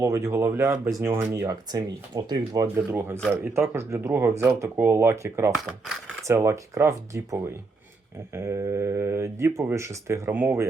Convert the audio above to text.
Ловить головля, без нього ніяк. Це мій. Отих два для друга взяв. І також для друга взяв такого Lucky Craft. Це Lucky Craft діповий. Діповий 6-грамовий.